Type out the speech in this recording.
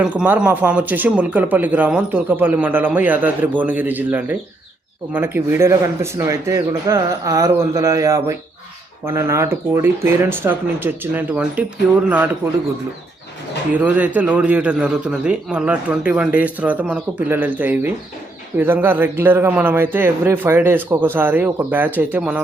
కుమార్. మా ఫామ్ వచ్చేసి ములకలపల్లి గ్రామం, తుర్కపల్లి మండలము, యాదాద్రి భువనగిరి జిల్లా అండి. మనకి వీడియోలో కనిపిస్తున్నవైతే కనుక 650 మన నాటుకోడి పేరెంట్ స్టాక్ నుంచి వచ్చినటువంటి ప్యూర్ నాటుకోడి గుడ్లు ఈరోజు అయితే లోడ్ చేయడం జరుగుతున్నది. మళ్ళీ 21 డేస్ తర్వాత మనకు పిల్లలు వెళ్తాయి ఇవి. ఈ విధంగా రెగ్యులర్గా మనమైతే ఎవ్రీ 5 డేస్కి ఒకసారి ఒక బ్యాచ్ అయితే మనం.